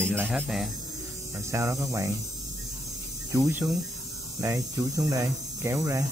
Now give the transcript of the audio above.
Mịn lại hết nè. Rồi sau đó các bạn chúi xuống đây, chúi xuống đây, kéo ra.